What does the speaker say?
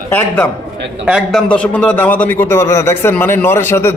একদম একদম। দর্শক বন্ধুরা দামাদামি করতে পারবে না। দেখছেন মানে নরের সাথে।